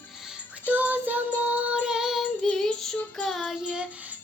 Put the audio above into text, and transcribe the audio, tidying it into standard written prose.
Хто за морем відшукає.